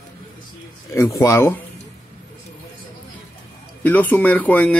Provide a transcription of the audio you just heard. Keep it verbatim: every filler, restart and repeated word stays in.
Enjuago y lo sumerjo en